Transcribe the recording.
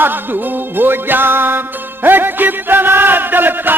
साधु हो गया। कितना दिल का।